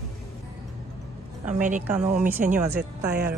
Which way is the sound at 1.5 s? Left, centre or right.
Centre.